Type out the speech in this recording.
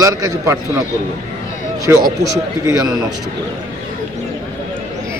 আল্লাহর কাছে প্রার্থনা করব সে অপশক্তিকে যেন নষ্ট করে দেয়।